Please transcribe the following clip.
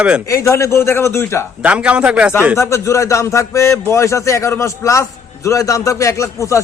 এই ধরনের গরু দেখাবো দুইটা। দাম কেমন থাকবে আজকে? দাম থাকবে জোড়ায় দাম থাকবে, বয়স আছে 11 মাস প্লাস, জোড়ায় দাম থাকবে 1,85,000।